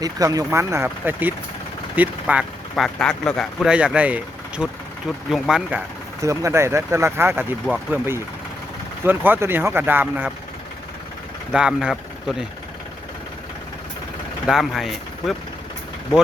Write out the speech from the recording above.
ติดเครื่องยกมันนะครับเอ้ยติดปากตักแล้วก็ผู้ใดอยากได้ชุดยกมันก็เสริมกันได้แต่ราคาก็สิบวกเพิ่มไปอีก ส่วนคอตัวนี้เขาก็ดามนะครับ ดามนะครับตัวนี้ ดามให้ปึ๊บ